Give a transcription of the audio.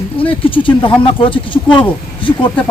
অনেক কিছু চিন্তা ভাবনা করেছে, কিছু করব, কিছু করতে।